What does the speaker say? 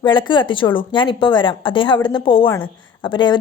വിളക്ക് കത്തിച്ചോളൂ, ഞാൻ ഇപ്പോൾ വരാം. അദ്ദേഹം അവിടുന്ന് പോവാണ്. അപ്പോൾ രേവതി